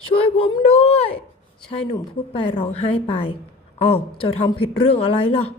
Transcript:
ช่วยผมด้วย ชายหนุ่มพูดไปร้องไห้ไปอ้าวเจ้าทำผิดเรื่องอะไรล่ะ?